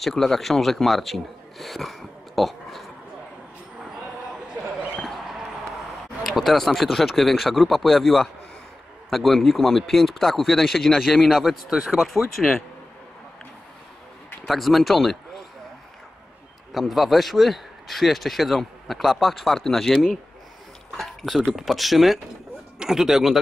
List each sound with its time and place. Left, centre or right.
0.0 s speech: centre
6.2 s speech: centre
14.4 s speech: centre
16.7 s a man's voice: centre